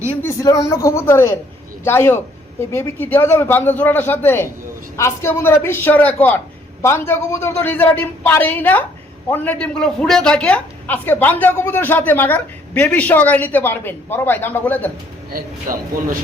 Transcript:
ডিম দিছিল অন্য কবুতরের। যাই হোক, এই বেবি কি দেওয়া যাবে বাঞ্জা জোড়াটার সাথে? আজকে বন্ধুরা বিশ্ব রেকর্ড, বাঞ্জা কবুতর তো নিজেরা ডিম পারেই না, অন্যের ডিমগুলো ফুটে থাকে। আজকে বাঞ্জা কবুতরের সাথে মাগার বেবি সহকারে নিতে পারবেন। বড় ভাই, দামটা বলে দেন। একদম 1500।